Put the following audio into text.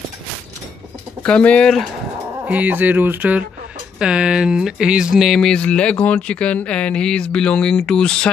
Come here. He is a rooster and his name is Leghorn chicken and he is belonging to